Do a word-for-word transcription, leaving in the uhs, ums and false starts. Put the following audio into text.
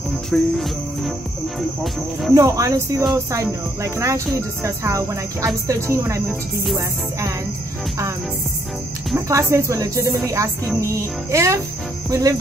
On trees, on, on, in art and all that. No, honestly though, side note, like, can I actually discuss how when I, I was thirteen when I moved to the U S and um, my classmates were legitimately asking me if we lived